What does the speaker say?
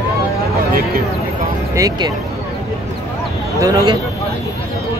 एक के। एक के। दोनों के?